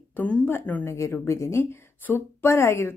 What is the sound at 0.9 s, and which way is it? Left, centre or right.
A woman's voice, left.